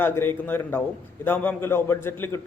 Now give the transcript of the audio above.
ആഗ്രഹിക്കുന്നവരുണ്ടാവും. ഇതാകുമ്പോൾ നമുക്ക് ലോ ബഡ്ജറ്റിൽ കിട്ടും.